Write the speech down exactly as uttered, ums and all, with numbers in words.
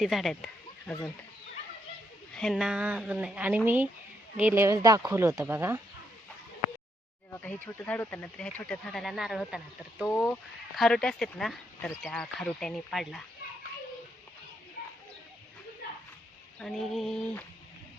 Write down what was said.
ती झाड आहेत अजून ह्यांना अजून नाही. आणि मी गेल्या वेळेस दाखवलं होतं बघा. हे बघा, हे छोटं झाड होतं ना, तर ह्या छोट्या झाडाला नारळ होता ना, तर तो खारुट्या असतात ना, तर त्या खारुट्याने पाडला. आणि.